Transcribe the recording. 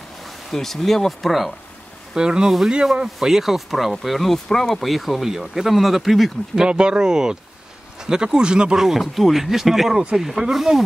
То есть влево-вправо. Повернул влево, поехал вправо. Повернул вправо, поехал влево. К этому надо привыкнуть. Наоборот. Да какой же наоборот, Толя? Где ж наоборот? Смотри, повернул.